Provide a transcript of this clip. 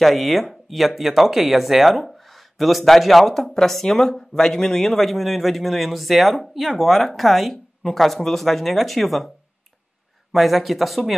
Que aí ia estar ok, ia zero, velocidade alta para cima, vai diminuindo, vai diminuindo, vai diminuindo, zero, e agora cai, no caso com velocidade negativa. Mas aqui está subindo.